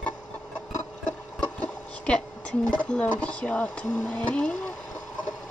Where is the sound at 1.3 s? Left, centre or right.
Centre.